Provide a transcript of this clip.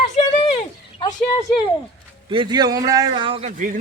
હશે નહીં, હશે હશે. પેથીએ હમણાં આવ્યો, આ વખત ભીખ.